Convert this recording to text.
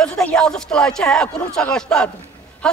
Özü də yazıbdılar ki, hə, qurum ağaclardır.